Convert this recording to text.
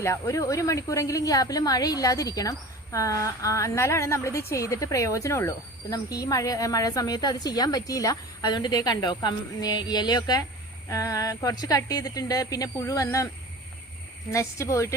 ഒരു മണിക്കൂറെങ്കിലും ഗ്യാപ്പിൽ മഴയില്ലാതിരിക്കണം. എന്നാലാണ് നമ്മളിത് ചെയ്തിട്ട് പ്രയോജനമുള്ളൂ. നമുക്ക് ഈ മഴ സമയത്ത് അത് ചെയ്യാൻ പറ്റിയില്ല. അതുകൊണ്ട് ഇതേ കണ്ടോ, ഇലയൊക്കെ കുറച്ച് കട്ട് ചെയ്തിട്ടുണ്ട്. പിന്നെ പുഴു വന്ന് നശിച്ചു പോയിട്ടുണ്ട്.